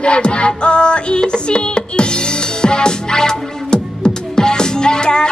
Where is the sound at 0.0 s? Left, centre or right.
Left.